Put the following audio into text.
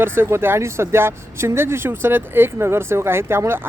नगरसेवक होते आणि सध्या शिंदेची शिवसेनेत एक नगरसेवक आहे. त्यामुळे.